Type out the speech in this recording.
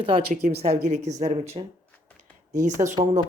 Daha çekeyim sevgili ikizlerim için. Değilse son nokta.